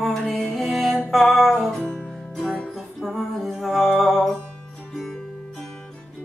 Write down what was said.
On and off, microphone off.